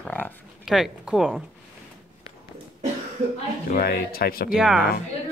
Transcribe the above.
Craft. Okay, cool. Do I type something now?